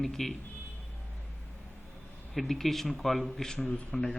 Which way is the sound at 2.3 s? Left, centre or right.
Centre.